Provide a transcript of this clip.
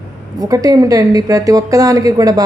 ఒకటేమిటండి, ప్రతి ఒక్కదానికి కూడా.